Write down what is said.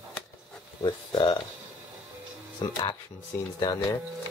With some action scenes down there.